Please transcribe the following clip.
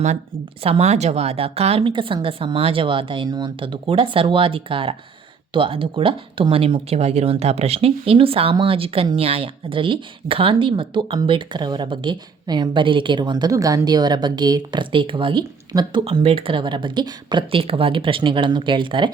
ಸಮಾಜವಾದ, ಕಾರ್ಮಿಕ ಸಂಘ ಸಮಾಜವಾದ ಎನ್ನುವಂಥದ್ದು ಕೂಡ ಸರ್ವಾಧಿಕಾರ ಅದು ಕೂಡ ತುಂಬಾ ಮುಖ್ಯವಾಗಿರುವಂತಹ ಪ್ರಶ್ನೆ. ಇನ್ನು ಸಾಮಾಜಿಕ ನ್ಯಾಯ, ಅದರಲ್ಲಿ ಗಾಂಧಿ ಮತ್ತು ಅಂಬೇಡ್ಕರ್ ಅವರ ಬಗ್ಗೆ ಬರೀಲಿಕ್ಕೆ ಇರುವಂಥದ್ದು. ಗಾಂಧಿಯವರ ಬಗ್ಗೆ ಪ್ರತ್ಯೇಕವಾಗಿ ಮತ್ತು ಅಂಬೇಡ್ಕರ್ ಅವರ ಬಗ್ಗೆ ಪ್ರತ್ಯೇಕವಾಗಿ ಪ್ರಶ್ನೆಗಳನ್ನು ಕೇಳ್ತಾರೆ.